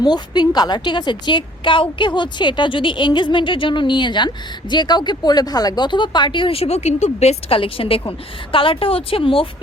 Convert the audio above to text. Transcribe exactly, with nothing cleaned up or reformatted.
Mauve pink colour, ঠিক আছে? যে কাউকে হচ্ছে এটা যদি এঙ্গেজমেন্টের জন্য নিয়ে যান, যে কাউকে পরলে ভালো লাগবে, অথবা পার্টি হিসেবেও কিন্তু বেস্ট কালেকশন। দেখুন, কালারটা হচ্ছে মোভ।